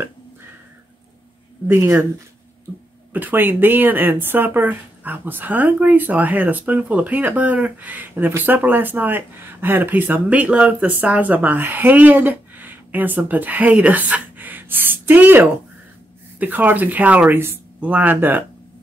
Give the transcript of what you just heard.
Then, between then and supper, I was hungry, so I had a spoonful of peanut butter. And then for supper last night, I had a piece of meatloaf the size of my head and some potatoes. Still, the carbs and calories lined up.